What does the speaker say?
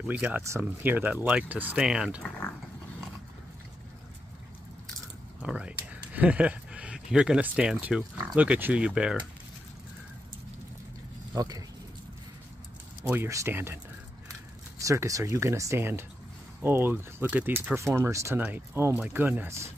We got some here that like to stand. All right. You're gonna stand too. Look at you, you bear. Okay. Oh, you're standing. Circus, are you gonna stand? Oh, look at these performers tonight. Oh my goodness.